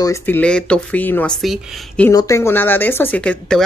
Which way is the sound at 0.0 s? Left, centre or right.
Centre.